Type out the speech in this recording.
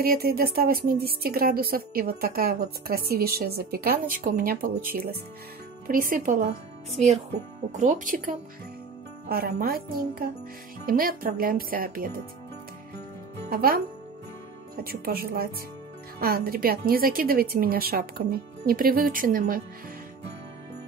Нагретый до 180 градусов. И вот такая вот красивейшая запеканочка у меня получилась. Присыпала сверху укропчиком, ароматненько. И мы отправляемся обедать. А вам хочу пожелать... Ребят, не закидывайте меня шапками. Не приучены мы.